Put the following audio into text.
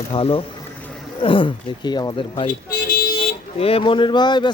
ভালো। দেখি আমাদের ভাই, এ মনির ভাই।